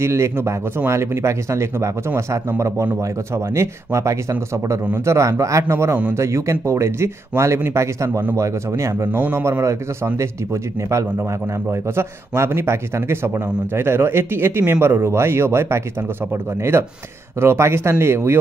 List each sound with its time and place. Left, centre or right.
0.0 s a man's voice: right
9.0 s a man's voice: right